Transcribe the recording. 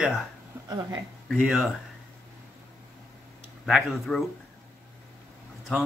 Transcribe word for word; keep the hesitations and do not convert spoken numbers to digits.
Yeah. Okay. The uh, back of the throat, the tongue.